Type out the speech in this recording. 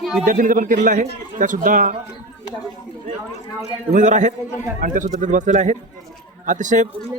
विद्यार्थिनीचं पण केलेलं आहे, त्यासुद्धा उमेदवार आहेत आणि त्यासुद्धा तिथे बसलेल्या आहेत. अतिशय.